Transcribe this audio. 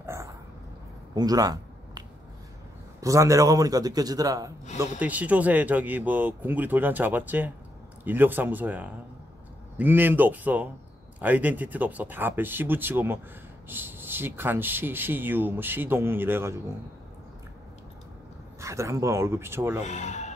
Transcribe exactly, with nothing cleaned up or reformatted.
봉준아, 부산 내려가 보니까 느껴지더라. 너 그때 시조새 저기 뭐 공구리 돌잔치 와봤지? 인력사무소야. 닉네임도 없어. 아이덴티티도 없어. 다 앞에 시 붙이고 뭐 시칸, 시, 시유, 뭐 시동 이래가지고 다들 한번 얼굴 비춰보려고.